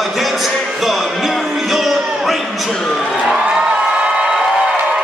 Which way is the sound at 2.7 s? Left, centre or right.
Centre.